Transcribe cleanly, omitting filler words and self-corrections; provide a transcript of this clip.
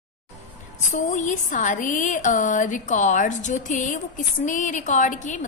सो ये सारे रिकॉर्ड्स जो थे वो किसने रिकॉर्ड किए?